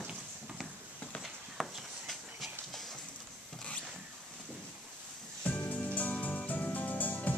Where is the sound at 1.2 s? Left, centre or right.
Centre.